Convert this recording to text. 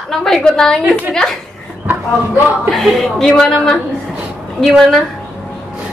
Kenapa ikut nangis kan? Gimana, Mah? Gimana?